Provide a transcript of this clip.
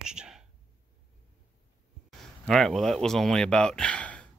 All right, well, that was only about